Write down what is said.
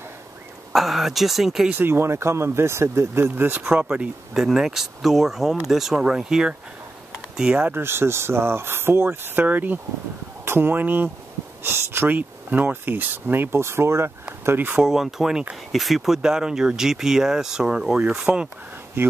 Just in case that you want to come and visit this property, the next door home, this one right here, the address is 430 20 Street Northeast, Naples, Florida, 34120. If you put that on your GPS or your phone, you